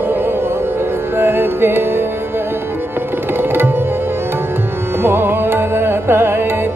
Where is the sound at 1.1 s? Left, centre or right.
Right.